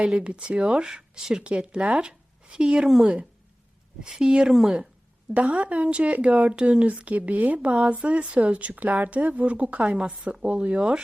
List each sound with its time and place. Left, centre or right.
0.3 s speech: right
2.8 s a woman's voice: centre
4.0 s a woman's voice: centre